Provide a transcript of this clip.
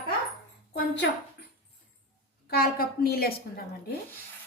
కొంచెం కాలు కప్పు నీళ్ళు వేసుకుందామండి.